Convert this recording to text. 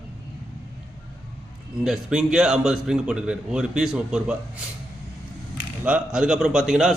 இந்த spring 50 spring போட்டுக்கிறாரு. ஒரு piece 30 ரூபா. அதுக்கப்புறம் பார்த்தீங்கன்னா.